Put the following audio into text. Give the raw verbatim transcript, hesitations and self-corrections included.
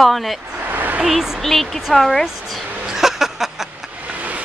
Barnett. He's lead guitarist.